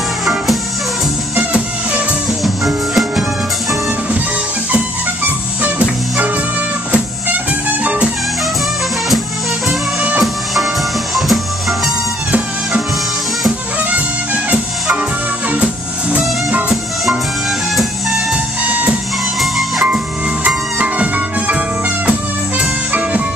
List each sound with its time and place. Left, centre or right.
1.4 s music: centre
2.4 s music: centre
4.7 s music: right
7.8 s music: right
10.2 s music: centre
14.5 s music: right
17.7 s music: centre
18.7 s music: right
19.4 s music: centre
20.4 s music: right